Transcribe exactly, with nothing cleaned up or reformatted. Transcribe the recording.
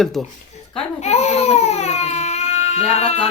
गेलतो. काय माहिती कुठं माहिती कुठं गेलता. लय.